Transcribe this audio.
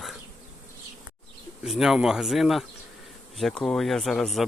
Зняв магазина, з якого я зараз.